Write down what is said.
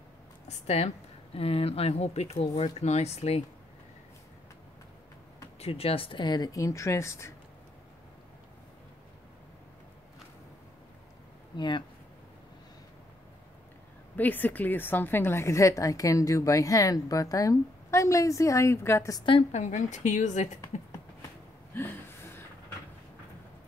stamp, and I hope it will work nicely to just add interest. Yeah, basically something like that I can do by hand, but I'm lazy. I've got a stamp, I'm going to use it.